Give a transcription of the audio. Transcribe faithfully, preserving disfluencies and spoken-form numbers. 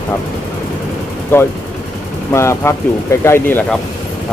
ครับ ก็ มาพักอยู่ใกล้ๆนี่แหละครับ